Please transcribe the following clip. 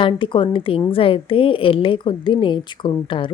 ఇలాంటి కొన్ని థింగ్స్ అయితే వెళ్ళే కొద్దీ నేర్చుకుంటారు.